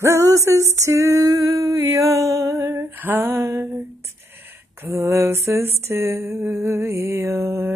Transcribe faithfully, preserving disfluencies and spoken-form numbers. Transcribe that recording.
Closest to your heart, closest to your